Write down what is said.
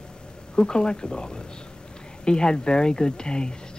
Who collected all this? He had very good taste.